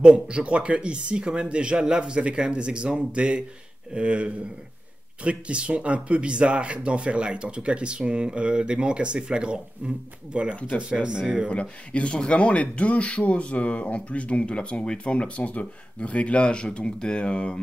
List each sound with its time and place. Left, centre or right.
0.0 s speech: right
11.4 s speech: left